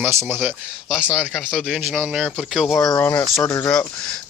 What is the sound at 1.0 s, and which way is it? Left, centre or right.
Speech, centre.